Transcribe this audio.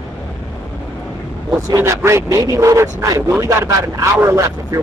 We'll see you in that break maybe later tonight. We only got about an hour left. If you're